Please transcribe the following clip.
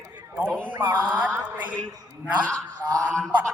จงมาจุติ ณ การบัด